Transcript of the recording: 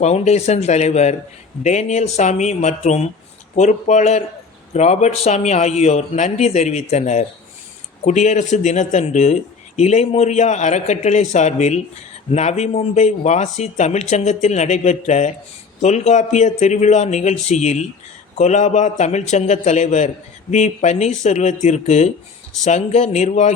Foundation தலைவர் Daniel சாமி மற்றும் பொறுப்பாளர் ராபர்ட் சாமி ஆகியோர் நன்றி தெரிவித்தனர். குடியரசு தினத்தன்று இலைமோரியா அறக்கட்டளை சார்பில் நவி மும்பை வாசி தமிழ்ச்சங்கத்தில் நடைபெற்ற தொல்காப்பிய திருவிழா நிகழ்ச்சியில் கொலாபா தமிழ்ச்சங்க தலைவர் வி. பன்னீர்செல்வத்திற்கு சங்க நிர்வாகி.